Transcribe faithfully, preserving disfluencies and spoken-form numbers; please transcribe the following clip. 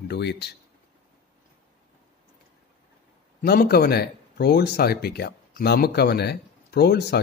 Do it. നമുക്കവനെ പ്രോത്സാഹിപ്പിക്കാം. നമുക്കവനെ പ്രോത്സാഹി.